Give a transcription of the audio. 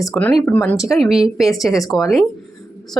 చేసుకున్నాను. ఇప్పుడు మంచిగా ఇవి పేస్ట్ చేసేసుకోవాలి. సో.